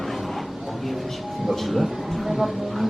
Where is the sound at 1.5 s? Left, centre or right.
Centre.